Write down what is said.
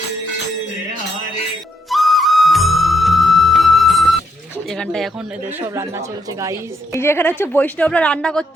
এখানটায় এখন এদের সব রান্না চলছে গাইস। এই যে এখানে হচ্ছে বৈষ্ণবরা রান্না করছে।